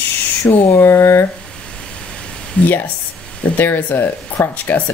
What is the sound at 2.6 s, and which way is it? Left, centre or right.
Speech, left.